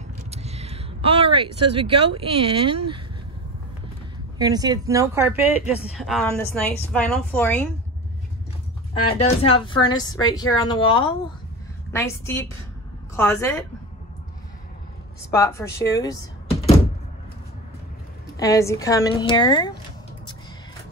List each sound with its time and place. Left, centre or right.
0.3 s speech: centre
4.4 s a woman's voice: centre
9.2 s speech: centre
15.3 s speech: centre
18.4 s speech: centre